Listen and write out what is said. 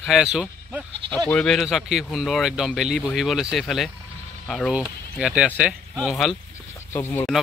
খাই আছোঁ। আৰু পৰিৱেশটো চাওক কি সুন্দৰ, একদম বেলি বহিব লৈছে এইফালে। আৰু ইয়াতে আছে মৌশাল। চব।